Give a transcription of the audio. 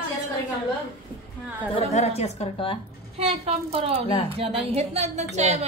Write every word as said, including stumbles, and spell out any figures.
Chess करेंगे हम लोग। घर घर चेस कर के है कम करो, ज्यादा इतना इतना चाय।